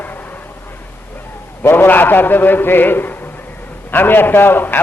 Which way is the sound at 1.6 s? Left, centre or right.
Left.